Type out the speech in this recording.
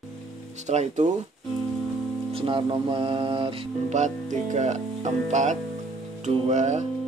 Setelah itu senar nomor 4, 3, 4, 2,